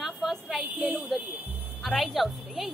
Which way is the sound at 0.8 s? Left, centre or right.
Right.